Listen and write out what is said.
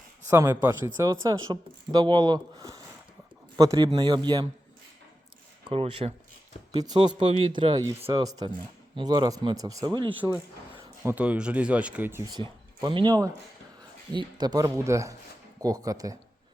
Саме перший це оце, щоб давало потрібний об'єм. Коротше, підсос повітря і все остальне. Ну, зараз ми це все вилічили. Ото железячки ті всі поміняли. І тепер буде кохкати.